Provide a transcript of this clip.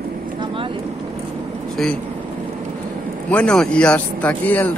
Está mal, ¿eh? Sí. Bueno, y hasta aquí el